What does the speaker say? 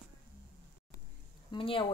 Мне.